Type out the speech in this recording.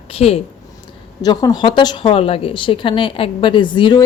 খেয়ে যখন হতাশ হওয়া লাগে, সেখানে একবারে জিরো।